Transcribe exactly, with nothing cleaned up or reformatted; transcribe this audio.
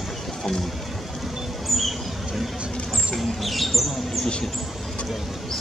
ធំ អត់ជើងទៅមកពី។